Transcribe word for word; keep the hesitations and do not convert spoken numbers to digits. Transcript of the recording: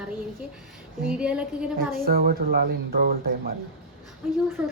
എനിക്ക് വീഡിയോയിലൊക്കെ ഇങ്ങനെ പറയും. എക്സ്ട്രോവേർട്ട് ഉള്ള ആൾ ഇൻട്രോവേർട്ടായി മാറി. അയ്യോ സർ.